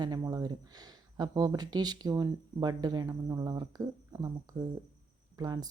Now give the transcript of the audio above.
തന്നെ മുള വരും. അപ്പോൾ British queen bud വേണമെന്നുള്ളവർക്ക് നമുക്ക് പ്ലാന്റ്സ്.